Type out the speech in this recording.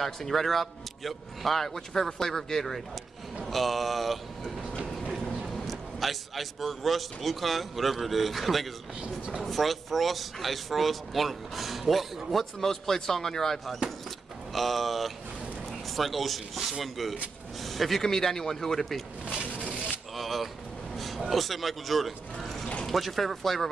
Jackson. You ready, Rob? Yep. All right, what's your favorite flavor of Gatorade? Iceberg Rush, the blue kind, whatever it is. I think it's Frost, Ice Frost, one of them. What's the most played song on your iPod? Frank Ocean, Swim Good. If you could meet anyone, who would it be? I would say Michael Jordan. What's your favorite flavor of